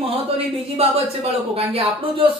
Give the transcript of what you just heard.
મહત્વની બીજી બાબત છે બાળકો, કારણ કે આપણું જો